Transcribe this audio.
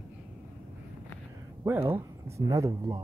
Well, it's another vlog.